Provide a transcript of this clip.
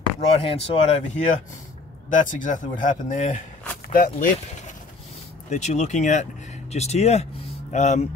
Right hand side over here, that's exactly what happened there. That lip that you're looking at just here,